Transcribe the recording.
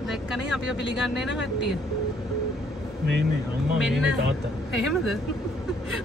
දැක්කනේ අපිව පිළිගන්න එන කට්ටිය. මේ ඉන්නේ අම්මා, මේ ඉන්නේ තාත්තා. එහෙමද?